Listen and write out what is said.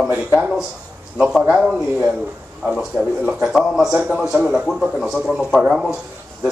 Americanos no pagaron y a los que estaban más cerca no echarle la culpa que nosotros no pagamos.